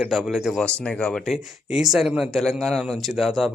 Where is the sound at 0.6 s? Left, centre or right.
Centre.